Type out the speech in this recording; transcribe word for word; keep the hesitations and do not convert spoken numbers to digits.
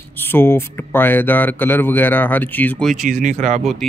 Soft, पायदार, colour वगैरह हर चीज़, कोई चीज़ नहीं ख़राब होती।